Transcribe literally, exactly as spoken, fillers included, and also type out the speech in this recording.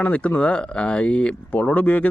നിൽക്കുന്നത്. ആ, ഈ പോളോട് ഉപയോഗിക്കുന്നത്.